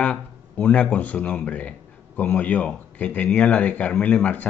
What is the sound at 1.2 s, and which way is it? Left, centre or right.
A man's voice, left.